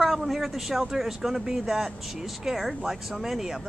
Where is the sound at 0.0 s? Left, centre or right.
Centre.